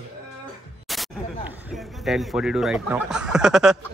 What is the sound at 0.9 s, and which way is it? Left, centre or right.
Speech, centre.